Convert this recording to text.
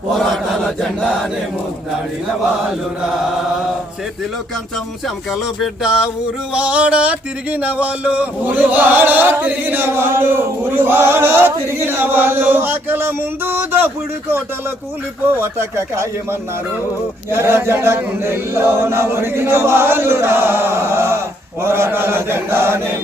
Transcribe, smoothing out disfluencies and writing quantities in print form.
పోరాటాల జెండానే ముద్దాడిన వాళ్ళురా. చేతిలో కంచం శంకలో బిడ్డ ఊరు వాడ తిరిగిన వాళ్ళు, ఊరువాడ తిరిగిన వాళ్ళు, ఊరువాడ తిరిగిన వాళ్ళు. ఆకల ముందు దోపుడు కోటల కూలిపోవటక ఖాయమన్నారు. ఎర్ర జెండ గుండెల్లోన ఒరిగిన వాళ్ళురా. పోరాటాల జెండానే.